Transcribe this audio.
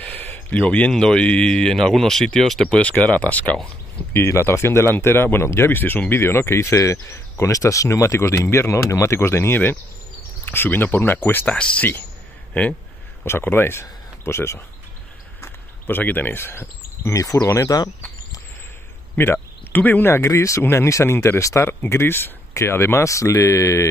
Lloviendo y en algunos sitios te puedes quedar atascado. Y la tracción delantera, bueno, ya visteis un vídeo, ¿no?, que hice con estos neumáticos de invierno, neumáticos de nieve, subiendo por una cuesta así, ¿eh? ¿Os acordáis? Pues eso. Pues aquí tenéis mi furgoneta. Mira, tuve una gris, una Nissan Interstar gris, que además le...